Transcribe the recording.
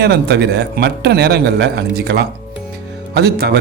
நேரம் தவிர மற்ற நேரங்களில் அணிஞ்சிக்கலாம். அது தவறு.